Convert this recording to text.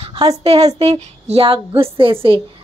हंसते हंसते या गुस्से से।